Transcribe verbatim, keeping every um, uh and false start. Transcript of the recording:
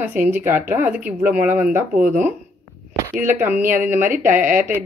நான் செஞ்சு காட்டுறேன். அதுக்கு இவ்வளோ முளை வந்தால் போதும். இதில் கம்மியாக இந்த மாதிரி ஏர்டைட்.